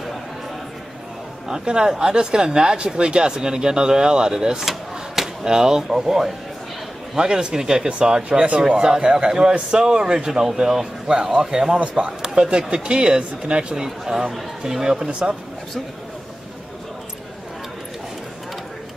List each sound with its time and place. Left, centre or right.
1.5 s speech: centre
4.6 s a sound: centre
5.4 s speech: centre
7.2 s speech: right
8.2 s speech: right
13.8 s speech: centre
15.0 s speech: right